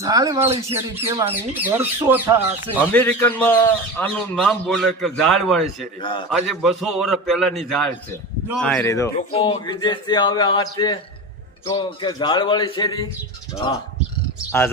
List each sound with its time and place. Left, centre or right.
0.0 s speech: centre
0.7 s speech: centre
2.8 s a man's voice: centre
6.0 s speech: centre
6.3 s a man's voice: centre